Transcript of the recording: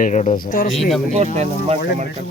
ಈ ನಮೂನಿ.